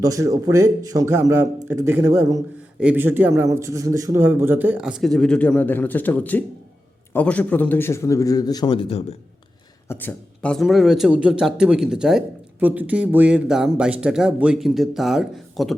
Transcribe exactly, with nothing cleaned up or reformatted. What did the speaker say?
দশের ওপরে সংখ্যা আমরা একটু দেখে নেব এবং এই বিষয়টি আমরা আমাদের ছোটো সুন্দর সুন্দরভাবে বোঝাতে আজকে যে ভিডিওটি আমরা দেখানোর চেষ্টা করছি, অবশ্যই প্রথম থেকে শেষ পর্যন্ত ভিডিওটিতে সময় দিতে হবে। আচ্ছা, পাঁচ নম্বরে রয়েছে উজ্জ্বল চারটি বই কিনতে চায়, প্রতিটি বইয়ের দাম বাইশ টাকা, বই কিনতে তার কত?